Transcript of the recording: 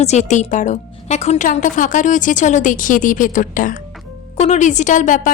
যেতেই পারো। এখন ট্রামটা ফাঁকা রয়েছে, চলো দেখিয়ে দিই ভেতরটা। কোনো ডিজিটাল ব্যাপার।